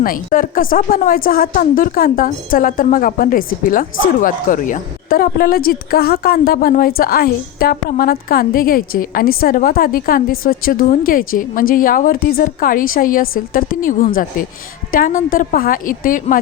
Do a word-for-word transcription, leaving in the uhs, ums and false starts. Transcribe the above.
नाही. तर कसा बनवायचा हा तंदूर कांदा, चला तर मग आपण रेसिपीला सुरुवात करूया. तर आपल्याला जितका हा कांदा बनवायचा आहे त्या प्रमाणात कांदे घ्यायचे आणि सर्वात आधी कांदे स्वच्छ धुवून घ्यायचे, म्हणजे यावरती जर काळी शाई असेल तर ती निघून जाते. त्यानंतर पहा, इथे.